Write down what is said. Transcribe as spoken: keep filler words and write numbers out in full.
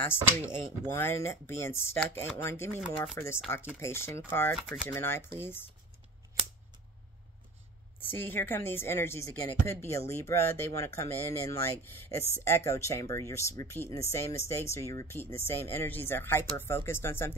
Mastery ain't one. Being stuck ain't one. Give me more for this occupation card for Gemini, please. See, here come these energies again. It could be a Libra. They want to come in and like, it's echo chamber. You're repeating the same mistakes or you're repeating the same energies. They're hyper-focused on something.